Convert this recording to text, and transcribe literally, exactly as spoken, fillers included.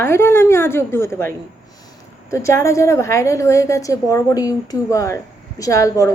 Viral আমি আজ অবধি হতে পারিনি। তো যারা যারা ভাইরাল হয়ে গেছে, বড় বড় ইউটিউবার, বিশাল বড়।